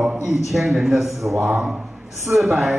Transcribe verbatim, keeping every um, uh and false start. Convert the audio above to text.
一千人的死亡，四百。